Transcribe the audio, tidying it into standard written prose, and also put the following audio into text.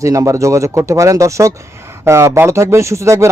এই নাম্বারে যোগাযোগ করতে পারেন। দর্শক ভালো থাকবেন, সুস্থ থাকবেন।